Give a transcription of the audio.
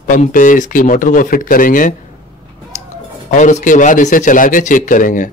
Pump पे इसकी motor को फिट करेंगे और उसके बाद इसे चला के चेक करेंगे।